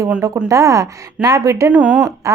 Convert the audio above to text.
ఉండకుండా నా బిడ్డను.